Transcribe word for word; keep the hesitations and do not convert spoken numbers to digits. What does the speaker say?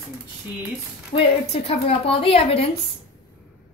Some cheese. To cover up all the evidence.